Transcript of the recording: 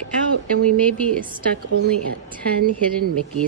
Out, and we may be stuck only at 10 hidden Mickeys.